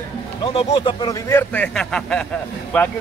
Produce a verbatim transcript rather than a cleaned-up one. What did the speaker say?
No nos gusta, pero divierte. Pues aquí.